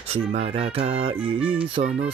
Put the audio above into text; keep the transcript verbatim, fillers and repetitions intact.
島田海林その。